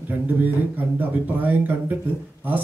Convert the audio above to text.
രണ്ടുപേര് കണ്ട് അഭിപ്രായം കണ്ടിട്ട് ആ.